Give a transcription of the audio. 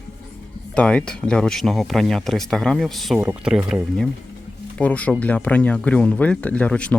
Тайд для ручного прання 300 грамів 43 гривні. Порошок для прання Грюнвальд для ручного.